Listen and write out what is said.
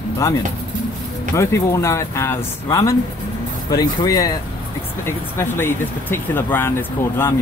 Ramyun. Most people will know it as ramen, but in Korea, especially this particular brand is called Ramyun.